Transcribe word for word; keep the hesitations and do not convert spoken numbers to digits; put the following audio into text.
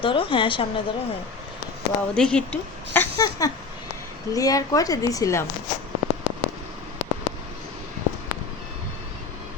ধরো, হ্যাঁ সামনে ধরো, হ্যাঁ। বাবা দেখি একটু। লেয়ার কয়টা দিছিলাম?